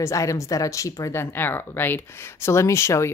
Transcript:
There's items that are cheaper than Aero, right? So let me show you.